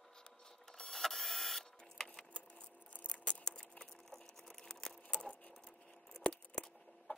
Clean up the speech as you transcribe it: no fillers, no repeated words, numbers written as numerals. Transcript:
(no speech)